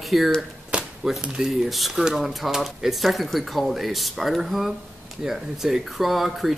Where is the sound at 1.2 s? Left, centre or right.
Centre.